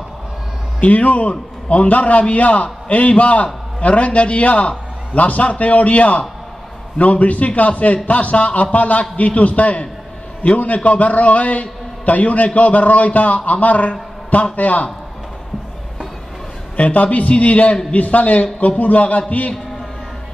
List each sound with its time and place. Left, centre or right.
0.7 s a man's voice: left
16.7 s a man's voice: left